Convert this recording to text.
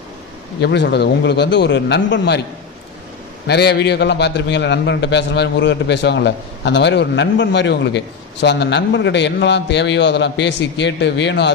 எப்படி சொல்கிறது, உங்களுக்கு வந்து ஒரு நண்பன் மாதிரி. நிறைய வீடியோக்கெல்லாம் பார்த்துருப்பீங்களா, நண்பன்கிட்ட பேசுகிற மாதிரி முருகர்கிட்ட பேசுவாங்கள்ல, அந்த மாதிரி ஒரு நண்பன் மாதிரி உங்களுக்கு. ஸோ அந்த நண்பன்கிட்ட என்னெல்லாம் தேவையோ அதெல்லாம் பேசி கேட்டு வேணும்.